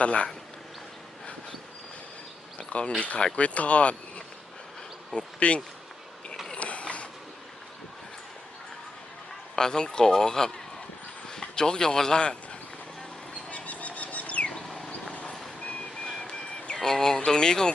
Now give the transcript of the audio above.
ตลาด แล้วก็มีขายกล้วยทอด หมูปิ้ง ปลาท่องโกครับ โจ๊กเยาวราช โอ้ตรงนี้ก็